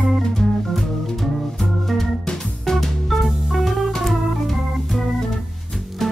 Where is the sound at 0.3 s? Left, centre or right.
Centre.